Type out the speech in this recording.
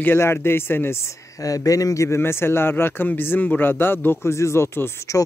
Bölgelerdeyseniz benim gibi mesela rakım bizim burada 930. Çok